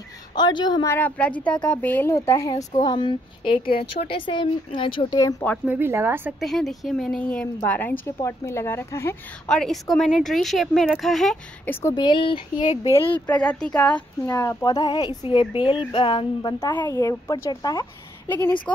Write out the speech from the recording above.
और जो हमारा अपराजिता का बेल होता है उसको हम एक छोटे से छोटे पॉट में भी लगा सकते हैं। देखिए मैंने ये 12 इंच के पॉट में लगा रखा है और इसको मैंने ट्री शेप में रखा है। इसको बेल, ये एक बेल प्रजाति का पौधा है, इस ये बेल बनता है, ये ऊपर चढ़ता है, लेकिन इसको